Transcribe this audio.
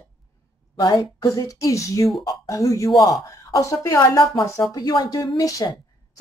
Right? Because it is you who you are. Oh, Sophia, I love myself, but you ain't doing mission.